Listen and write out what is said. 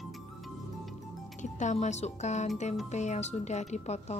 Kita masukkan tempe yang sudah dipotong.